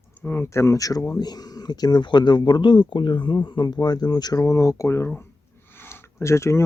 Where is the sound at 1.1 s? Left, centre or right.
Left.